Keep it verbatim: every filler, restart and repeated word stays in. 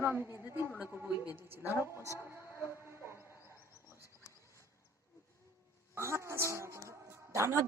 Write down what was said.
আমি বেঁধে দিই, মনে করবো ওই বেঁধেছে। দাঁড়াও, পজ কর, পজ কর। হাতটা সরা, ডানা।